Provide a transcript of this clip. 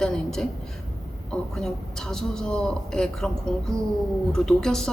때는 이제 그냥 자소서에 그런 공부를 녹여.